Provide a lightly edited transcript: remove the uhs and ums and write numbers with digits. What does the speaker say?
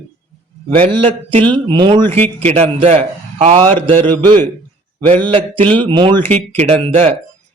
வெள்ளத்தில் மூழ்கிக் கிடந்த. ஆர்தருபு வெள்ளத்தில் மூழ்கிக் கிடந்த.